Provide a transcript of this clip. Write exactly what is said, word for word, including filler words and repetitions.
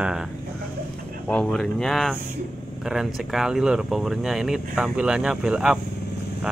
Nah, powernya keren sekali lur, powernya ini tampilannya build up.